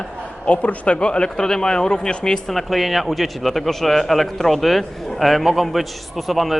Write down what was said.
Oprócz tego elektrody mają również miejsce naklejenia u dzieci, dlatego że elektrody mogą być stosowane.